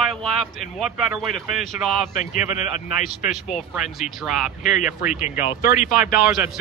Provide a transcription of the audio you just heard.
I left, and what better way to finish it off than giving it a nice Fishbowl Frenzy drop. Here you freaking go. $35 at